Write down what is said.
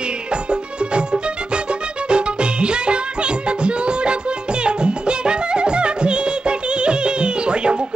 క్షణం నిన్ను చూడకుంటే జగమంతా చీకటి. స్వయము.